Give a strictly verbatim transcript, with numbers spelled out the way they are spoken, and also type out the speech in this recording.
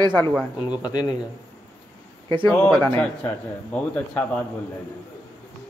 साल हुआ है। उनको पता ही नहीं है। कैसे उनको पता नहीं? अच्छा अच्छा अच्छा, बहुत अच्छा बात बोल रहे हैं।